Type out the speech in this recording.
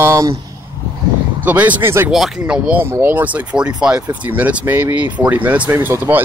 So basically it's like walking to Walmart. Walmart's like 45, 50 minutes maybe, 40 minutes maybe. So it's about,